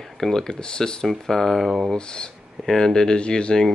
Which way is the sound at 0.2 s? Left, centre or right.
Centre.